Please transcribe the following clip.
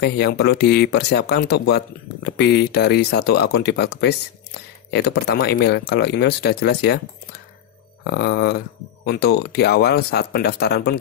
Oke, yang perlu dipersiapkan untuk buat lebih dari satu akun di marketplace yaitu pertama email. Kalau email sudah jelas ya. Untuk di awal saat pendaftaran pun.